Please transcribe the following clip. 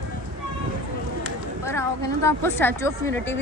पर आओगे ना तो आपको statue of unity भी।